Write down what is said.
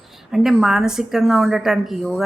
అంటే మానసికంగా ఉండటానికి యోగా.